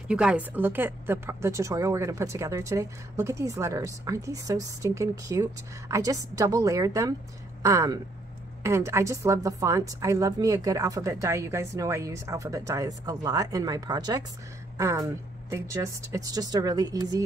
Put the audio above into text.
You guys, look at the tutorial we're going to put together today. Look at these letters. Aren't these so stinking cute? I just double layered them. And I just love the font. I love me a good alphabet die. You guys know I use alphabet dies a lot in my projects. It's just a really easy